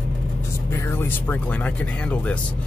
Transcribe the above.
Just barely sprinkling. I can handle this.